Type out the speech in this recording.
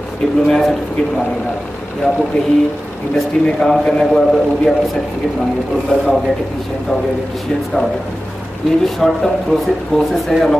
Diploma या certificate मांगेगा, या आपको कहीं इंडस्ट्री में काम करना है वो भी आपको सर्टिफिकेट मांगेगा, प्लम्बर का हो गया, टेक्नीशियन का हो गया, इलेक्ट्रिशियंस का हो गया। तो ये जो short term courses है।